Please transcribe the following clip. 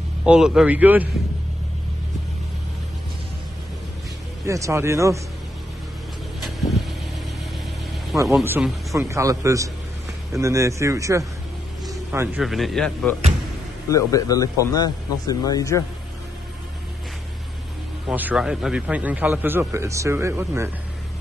All look very good. Yeah, tidy enough. Might want some front calipers in the near future. I ain't driven it yet, but a little bit of a lip on there, nothing major. Whilst you're at it, maybe paint them calipers up, it'd suit it, wouldn't it?